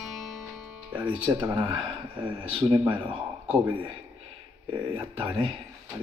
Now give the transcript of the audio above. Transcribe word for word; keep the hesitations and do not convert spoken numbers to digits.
あれいつやったかな、えー、数年前の神戸で、えー、やったね。あれ。